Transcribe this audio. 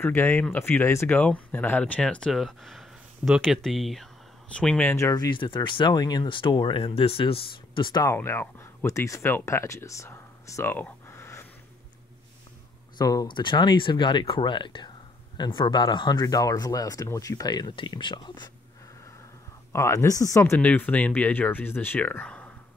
Game a few days ago, and I had a chance to look at the Swingman jerseys that they're selling in the store, and this is the style now with these felt patches. So the Chinese have got it correct, and for about $100 less than what you pay in the team shop. All right, and this is something new for the NBA jerseys this year.